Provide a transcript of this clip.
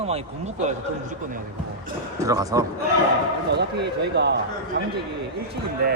상황이 본부 거여서 그건 무조건 해야 되고. 들어가서. 근데 어차피 저희가 당직이 일찍인데.